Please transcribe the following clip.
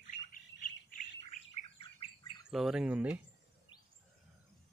Flowering ఉంది.